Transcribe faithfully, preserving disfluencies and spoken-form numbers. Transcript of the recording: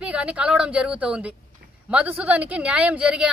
గారిని కలవడం జరుగుతూ ఉంది. మధుసూదన్కి న్యాయం జరిగే.